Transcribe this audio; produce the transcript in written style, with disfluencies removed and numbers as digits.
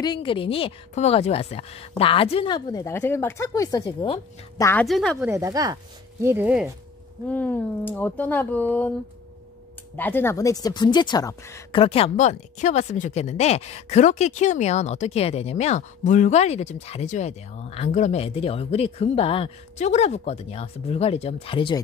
그린그린이 품어가지고 왔어요. 낮은 화분에다가 제가 막 찾고 있어 지금. 낮은 화분에다가 얘를 어떤 화분, 낮은 화분에 진짜 분재처럼 그렇게 한번 키워봤으면 좋겠는데, 그렇게 키우면 어떻게 해야 되냐면 물 관리를 좀 잘해줘야 돼요. 안 그러면 애들이 얼굴이 금방 쪼그라붙거든요. 그래서 물 관리 좀 잘해줘야 돼요.